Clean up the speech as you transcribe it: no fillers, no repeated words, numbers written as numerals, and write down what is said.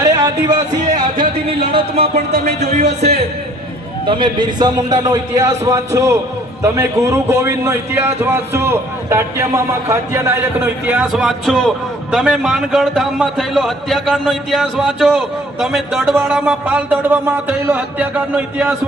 અરે આદિવાસીએ આઝાદીની લડતમાં પણ તમે જોયું હશે, તમે બિરસા મુંડાનો ઇતિહાસ વાંચો, તમે ગુરુ ગોવિંદનો ઇતિહાસ વાંચો, ટાટિયા મામા ખાદ્ય નાયકનો ઇતિહાસ વાંચો, તમે માનગઢ ધામમાં થયેલો હત્યાકાંડનો ઇતિહાસ વાંચો, તમે દડવાડામાં પાલ દડવામાં થયેલો હત્યાકાંડનો ઇતિહાસ.